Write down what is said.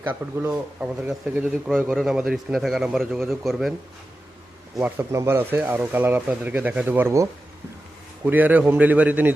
কার্পেটগুলো আমাদের কাছ থেকে যদি ক্রয় করেন, আমাদের স্ক্রিনে থাকা নাম্বারে যোগাযোগ করবেন। হোয়াটসঅ্যাপ নাম্বার আছে, আরও কালার আপনাদেরকে দেখাতে পারবো। কুরিয়ারে হোম ডেলিভারিতে নিতে।